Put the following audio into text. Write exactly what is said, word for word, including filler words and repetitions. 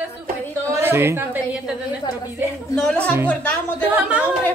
Sí. Suscriptores que están pendientes de nuestro video. No los Sí. acordamos de los nombres.